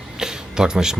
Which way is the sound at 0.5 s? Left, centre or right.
Centre.